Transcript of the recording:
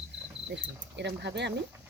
দেখুন এরমভাবে আমি।